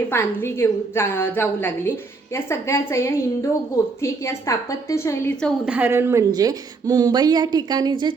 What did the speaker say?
बांधली जाऊ लागली. या सगळ्याचं, या इंडो गोथिक या स्थापत्यशैलीचं उदाहरण म्हणजे मुंबई या ठिकाणी जे.